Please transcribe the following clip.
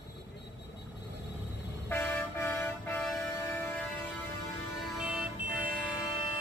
(no speech)